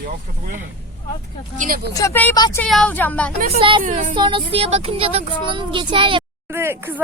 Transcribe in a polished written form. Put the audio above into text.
Yine buldum. Köpeği bahçeye alacağım ben. Kusarsınız, sonra suya bakınca da kusmanız geçer ya. Kızlar.